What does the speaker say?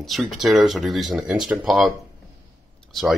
Sweet potatoes, I do these in the Instant Pot. So I